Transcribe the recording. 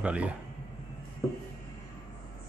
Kali ya.